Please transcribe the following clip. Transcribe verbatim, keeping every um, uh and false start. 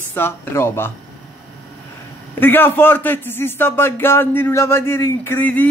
Sta roba. Raga, Fortnite si sta buggando in una maniera incredibile.